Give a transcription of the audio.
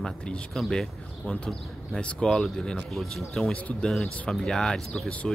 Matriz de Cambé, quanto na escola de Helena Kolody. Então, estudantes, familiares, professores.